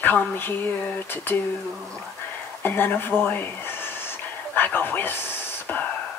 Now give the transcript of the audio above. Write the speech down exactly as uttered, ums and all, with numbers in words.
Come here to do? And then a voice like a whisper.